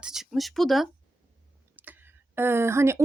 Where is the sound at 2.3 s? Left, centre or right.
Right.